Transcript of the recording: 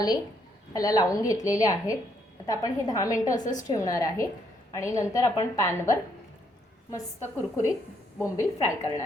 ह्याला लावून घेतलेले आहेत. आता आपण हे 10 मिनटं असंच ठेवणार आहे आणि नंतर आपण पॅनवर मस्त कुरकुरीत बोंबील फ्राय करणार.